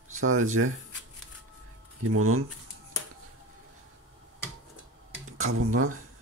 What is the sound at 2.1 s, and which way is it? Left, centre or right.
Speech, right.